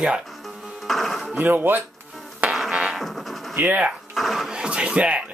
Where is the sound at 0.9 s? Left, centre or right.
Centre.